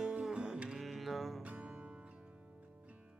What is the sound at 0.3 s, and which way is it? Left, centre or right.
Music, centre.